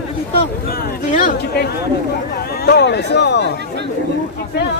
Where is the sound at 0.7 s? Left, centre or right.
Left.